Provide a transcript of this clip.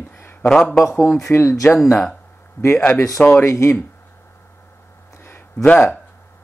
Rabbahum fil cənnə bi əbsarihim. Və